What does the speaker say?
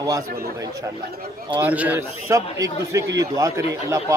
आवाज़ बनूंगा इंशाअल्लाह। और सब एक दूसरे के लिए दुआ करें, अल्लाह पाक।